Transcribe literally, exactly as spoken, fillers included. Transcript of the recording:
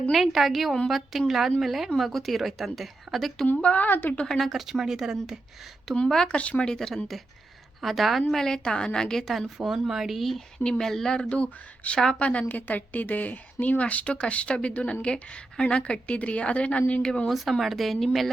Pregnant ಆಗಿ ಒಂಬತ್ತು ತಿಂಗಳಾದಮೇಲೆ ಮಗು ತೀರೋಯ್ತಂತೆ. ಅದಕ್ಕೆ ತುಂಬ ದುಡ್ಡು ಹಣ ಖರ್ಚು ಮಾಡಿದಾರಂತೆ, ತುಂಬ ಖರ್ಚು ಮಾಡಿದಾರಂತೆ. ಅದಾದಮೇಲೆ ತಾನಾಗೆ ತಾನು ಫೋನ್ ಮಾಡಿ, ನಿಮ್ಮೆಲ್ಲರದು ಶಾಪ ನನಗೆ ತಟ್ಟಿದೆ, ನೀವು ಅಷ್ಟು ಕಷ್ಟ ಬಿದ್ದು ನನಗೆ ಹಣ ಕಟ್ಟಿದ್ರಿ, ಆದರೆ ನಾನು ನಿಮಗೆ ಮೋಸ ಮಾಡಿದೆ, ನಿಮ್ಮೆಲ್ಲ.